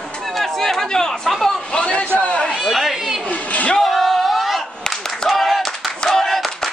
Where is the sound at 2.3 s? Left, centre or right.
Left.